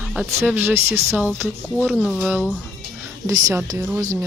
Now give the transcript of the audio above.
А це вже Sea Salt Cornwall, 10 розмір.